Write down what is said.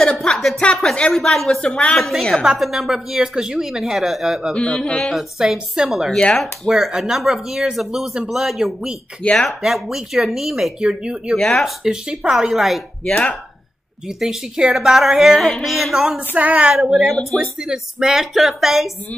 To the top because everybody was surrounding But think about the number of years, because you even had a same similar. Yeah. Where a number of years of losing blood, you're weak. Yeah. That weak, you're anemic. Is she probably like, yeah. Do you think she cared about her hair being on the side or whatever, twisted and smashed her face?